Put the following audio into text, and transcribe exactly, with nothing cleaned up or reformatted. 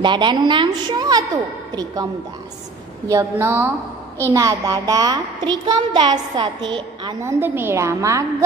દાદાનું નામ શું હતું? ત્રિકમદાસ. યજ્ઞ એના દાદા ત્રિકમદાસ સાથે આનંદ મેળામાં.